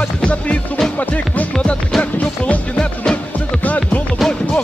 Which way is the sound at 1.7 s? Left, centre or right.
Left.